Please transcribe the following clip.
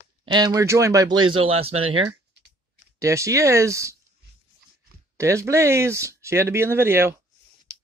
And we're joined by Blazo last minute here. There she is. There's Blaze. She had to be in the video.